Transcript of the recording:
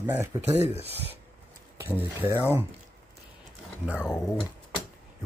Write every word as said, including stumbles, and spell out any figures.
Mashed potatoes. Can you tell? No.